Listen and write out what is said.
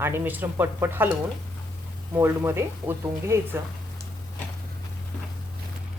आणि मिश्रण पटपट हलवून मोल्डमध्ये ओतून घ्यायचं.